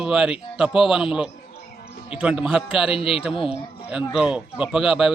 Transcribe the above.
వారి తపోవనంలో ఇటువంటి మహత్కార్యం చేయటము ఎంతో గొప్పగా.